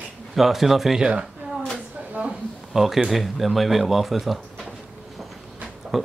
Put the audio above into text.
Still not finished yet? No, it's quite long. Okay, then might wait a while first.